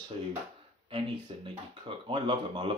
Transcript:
To anything that you cook. I love them. I love